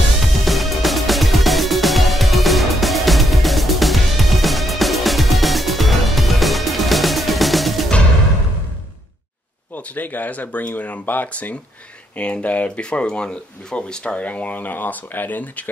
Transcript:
Well, today, guys, I bring you an unboxing, and before we start, I want to also add in that you